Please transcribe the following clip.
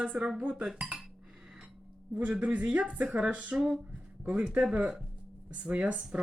Работать. Боже, друзі, як це хорошо, коли в тебе своя справа.